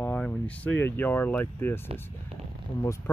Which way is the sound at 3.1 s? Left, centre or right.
Left.